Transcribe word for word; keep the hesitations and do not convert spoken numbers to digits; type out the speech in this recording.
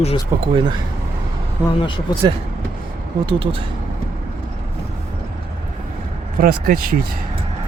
Дуже спокійно. Главное, щоб оце отут от проскочить.